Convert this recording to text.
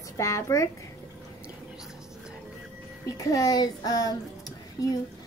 Fabric because you.